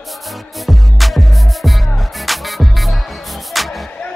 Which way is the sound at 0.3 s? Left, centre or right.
Centre.